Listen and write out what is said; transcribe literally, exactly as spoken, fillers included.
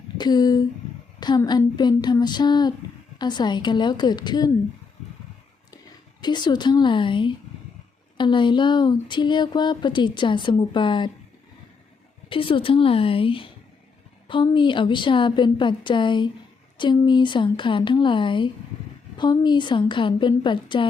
คือ ธรรมอันเป็นธรรมชาติอาศัยกันแล้วเกิดขึ้น ภิกษุทั้งหลาย อะไรเล่าที่เรียกว่าปฏิจจสมุปบาท ภิกษุทั้งหลาย เพราะมีอวิชชาเป็นปัจจัย จึงมีสังขารทั้งหลาย เพราะมีสังขารเป็นปัจจัย